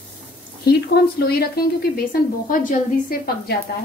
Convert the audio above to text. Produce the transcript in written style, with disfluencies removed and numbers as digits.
Heat को हम slow ही रखें क्योंकि बेसन बहुत जल्दी से पक जाता है।